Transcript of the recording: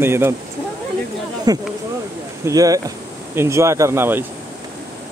नहीं एकदम ये एंजॉय करना भाई।